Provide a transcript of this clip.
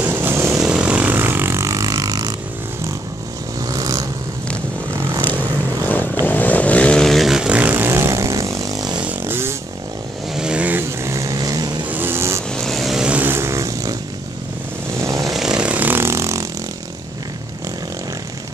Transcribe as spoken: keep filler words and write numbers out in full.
(no speech)